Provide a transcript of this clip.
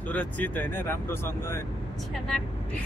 सुरक्षित होइन, राम्रोसँग।